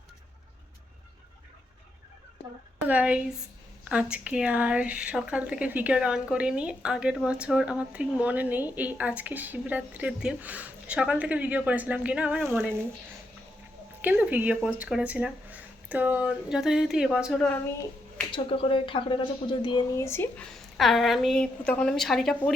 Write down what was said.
Guys, আজকে আর সকাল থেকে ভিডিও অন করিনি। আগের বছর আমার ঠিক মনে নেই, এই আজকে শিবরাত্রির দিন সকাল থেকে ভিডিও করেছিলাম কিনা আমার মনে নেই, কিন্তু ভিডিও পোস্ট করেছিলাম। তো যথারীতি এবছরও আমি ছোটো করে ঠাকুরের কাছে পুজো দিয়ে নিয়েছি। আর আমি তখন শাড়িটা পরি।